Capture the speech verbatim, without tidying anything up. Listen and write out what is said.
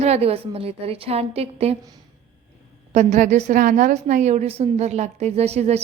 पंधरा दिवस म्हणली तरी छान टिकते. पंधरा दिवस राहणारच नाही एवढी सुंदर लागते. जशी जशी.